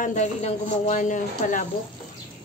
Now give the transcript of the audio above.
Ang dali lang gumawa ng palabok.